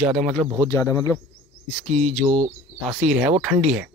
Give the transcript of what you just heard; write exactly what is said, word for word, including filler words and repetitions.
ज़्यादा मतलब बहुत ज़्यादा मतलब इसकी जो तासीर है वो ठंडी है।